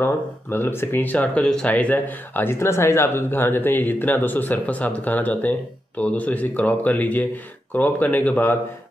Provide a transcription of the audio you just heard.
मतलब स्क्रीनशॉट का जो साइज़ है, जितना साइज़ आप दिखाना चाहते हैं, जितना दोस्तों सरफेस आप दिखाना चाहते हैं, तो दोस्तों इसे क्रॉप कर लीजिए। क्रॉप करने के बाद।